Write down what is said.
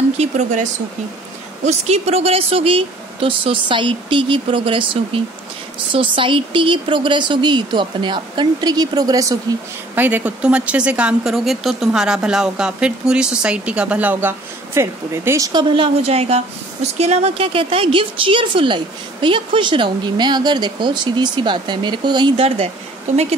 की प्रोग्रेस होगी, उसकी प्रोग्रेस होगी तो सोसाइटी की प्रोग्रेस होगी, सोसाइटी की प्रोग्रेस होगी तो अपने आप कंट्री की प्रोग्रेस होगी। भाई देखो, तुम अच्छे से काम करोगे तो तुम्हारा भला होगा, फिर पूरी सोसाइटी का भला होगा, फिर पूरे देश का भला हो जाएगा। उसके अलावा क्या कहता है, give cheerful life. भैया खुश रहूंगी मैं, अगर देखो सीधी सी बात है, मेरे को कहीं दर्द है तो मैं।